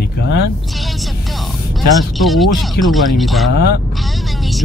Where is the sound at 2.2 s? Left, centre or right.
Centre.